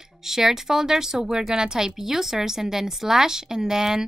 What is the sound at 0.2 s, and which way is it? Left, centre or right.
Speech, centre.